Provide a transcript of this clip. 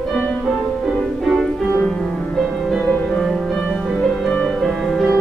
(no speech)